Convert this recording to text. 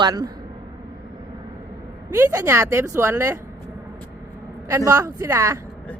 วน มีแต่หญ้าเต็มสวนเลย แม่นบ่สิดา